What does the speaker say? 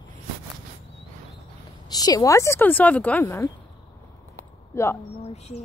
Shit, why has this gone so overgrown, man? Like, Oh no, shit.